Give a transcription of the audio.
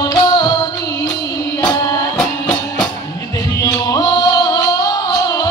দেহি।